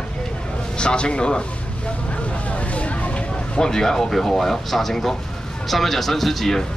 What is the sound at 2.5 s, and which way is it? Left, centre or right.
Vehicle, left.